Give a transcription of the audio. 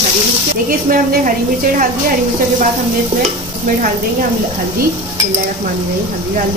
हरी मिर्च। देखिए इसमें हमने हरी मिर्चें डाल दी। हरी मिर्चों के बाद हमने इसमें डाल देंगे हम हल्दी, हल्दी डाल।